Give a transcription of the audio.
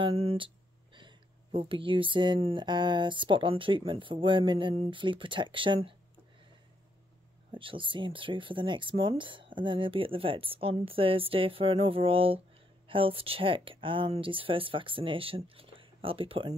And we'll be using spot-on treatment for worming and flea protection, which will see him through for the next month. And then he'll be at the vets on Thursday for an overall health check and his first vaccination. I'll be putting